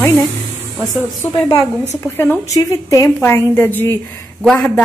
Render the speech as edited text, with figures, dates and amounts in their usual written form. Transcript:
Né? Uma super bagunça, porque eu não tive tempo ainda de guardar.